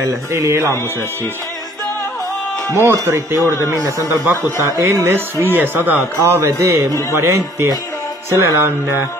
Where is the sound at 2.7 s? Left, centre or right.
Right.